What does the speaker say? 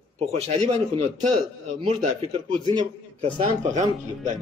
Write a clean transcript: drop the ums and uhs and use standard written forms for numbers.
په خوشحالي باندې خو نو ته موږ دا فکر کوو ځینې کسان په غم کې خدای.